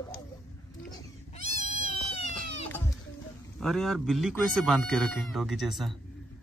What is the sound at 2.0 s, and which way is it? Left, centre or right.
Cat, left.